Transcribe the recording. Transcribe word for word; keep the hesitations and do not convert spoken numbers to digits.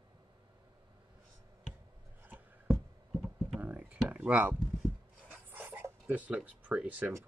Okay, well, this looks pretty simple.